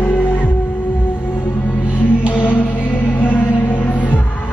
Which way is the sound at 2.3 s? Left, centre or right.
Left.